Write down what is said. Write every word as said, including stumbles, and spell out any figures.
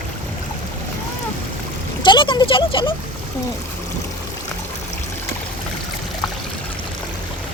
চলো কান্দু, চলো চলো। হুম।